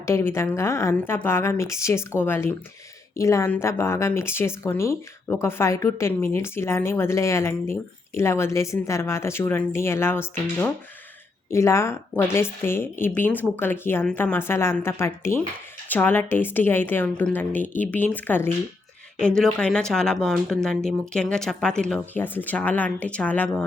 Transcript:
పట్టే విధంగా అంతా బాగా మిక్స్ చేసుకోవాలి. ఇలా అంతా బాగా మిక్స్ చేసుకొని ఒక 5 to 10 minutes ఇలానే వదిలేయాలండి. ఇలా వదిలేసిన తర్వాత చూడండి ఎలా వస్తుందో. ఇలా వదిలేస్తే ఈ బీన్స్ ముక్కలకి అంతా మసాలా అంతా పట్టి చాలా టేస్టీగా అయితే ఉంటుందండి. ఈ బీన్స్ కర్రీ ఎందులోకైనా చాలా బాగుంటుందండి. ముఖ్యంగా చపాతీలోకి అసలు చాలా అంటే చాలా బాగుంటుంది.